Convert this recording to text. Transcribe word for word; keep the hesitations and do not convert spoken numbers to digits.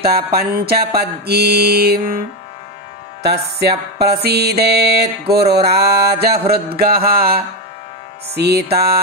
पञ्चपद्यीम् तस्य प्रसीदेत् गुरुराजहृद्गः। सीता।